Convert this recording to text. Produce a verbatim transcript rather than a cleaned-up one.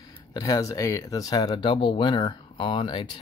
that has a that's had a double winner on a